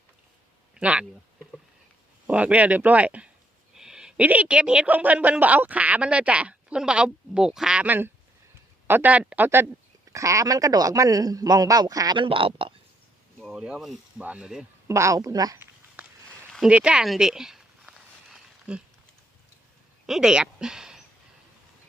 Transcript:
น่ะ บอกแล้วเรียบร้อย วิธีเก็บเห็ดของเพิ่น เพิ่นบ่เอาขามันเลยจ้ะ เพิ่นบ่เอาโบกขามัน เอาแต่ขามันกับดอกมัน หม่องเบ้าขามันบ่เอา บ่ บ่เดี๋ยวมันบานเลยเด้ บ่เอาเพิ่นว่า เดี๋ยวจ้า อันเดะ มันแดด